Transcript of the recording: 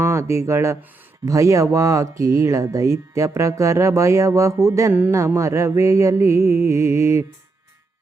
ಭಯವಾ ಕೀಳ ದೈತ್ಯ ಪ್ರಖರ ಭಯವಹುದೆನ್ನ ಮರವೆಯಲಿ.